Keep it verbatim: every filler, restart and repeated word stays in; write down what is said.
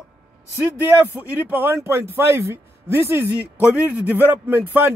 C D F ili pa one point five. This is the Community Development Fund.